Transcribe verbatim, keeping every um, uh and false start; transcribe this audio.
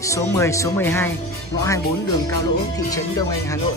Số mười, số mười hai, ngõ hai mươi bốn đường Cao Lỗ, thị trấn Đông Anh, Hà Nội.